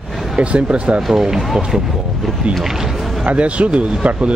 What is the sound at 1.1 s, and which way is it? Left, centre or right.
Speech, centre.